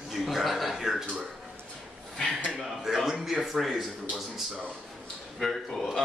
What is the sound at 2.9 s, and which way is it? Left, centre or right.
Speech, centre.